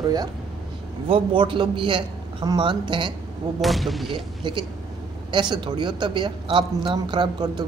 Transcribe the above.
यार। वो bot lobby है, हम मानते हैं वो बॉट लॉबी है, लेकिन ऐसे थोड़ी होता भैया, आप नाम खराब कर दो।